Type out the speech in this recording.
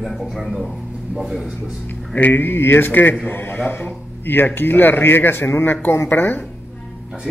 Comprando doble después. Y es que lo barato. Y aquí la riegas en una compra. Así.